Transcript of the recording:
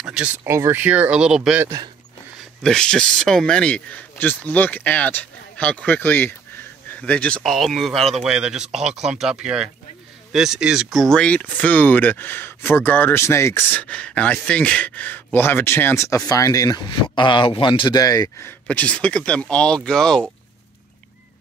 Just over here a little bit, there's just so many. Just look at how quickly they just all move out of the way. They're just all clumped up here. This is great food for garter snakes, and I think we'll have a chance of finding one today. But just look at them all go.